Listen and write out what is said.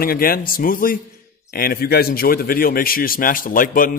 Again smoothly. And if you guys enjoyed the video, make sure you smash the like button,